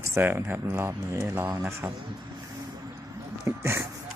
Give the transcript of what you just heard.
เสิร์ฟนะครับ รอบนี้ลองนะครับ